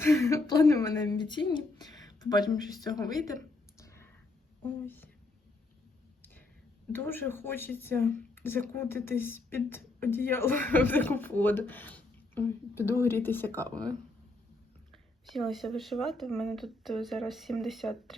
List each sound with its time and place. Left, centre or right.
0.0 s a woman's voice: centre
3.8 s clicking: centre
4.6 s speech: centre
6.9 s speech: centre
15.3 s speech: centre